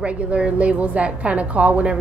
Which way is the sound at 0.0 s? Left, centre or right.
Right.